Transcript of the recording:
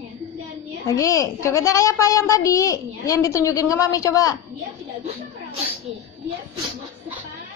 Lagi, jogetnya kayak apa yang tadi? Yang ditunjukin ke Mami coba. Dia tidak bisa merawatku. Dia sibuk.